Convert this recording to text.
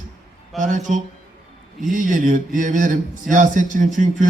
Bana çok iyi geliyor diyebilirim. Siyasetçinin çünkü.